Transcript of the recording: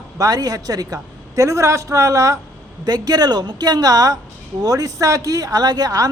భారీ హెచ్చరిక. తెలుగు రాష్ట్రాల దగ్గరలో ముఖ్యంగా ఒడిస్సాకి అలాగే.